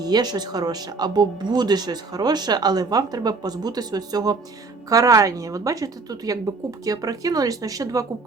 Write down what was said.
Є щось хороше, або буде щось хороше, але вам треба позбутися ось цього карання. От бачите, тут якби кубки опрокинулись, але ще два кубки.